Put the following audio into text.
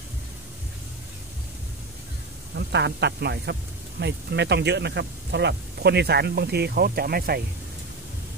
น้ำตาลตัดหน่อยครับไม่ต้องเยอะนะครับสำหรับคนอีสานบางทีเขาจะไม่ใส่